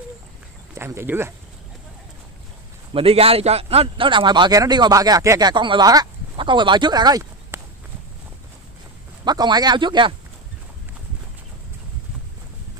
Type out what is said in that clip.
Chạy mình chạy dữ rồi. Mình đi ra đi cho nó ra ngoài bờ kìa, nó đi ngoài bờ kìa, kìa kìa con ngoài bờ á. Bắt con ngoài bờ trước là coi. Bắt con ngoài cái ao trước kìa.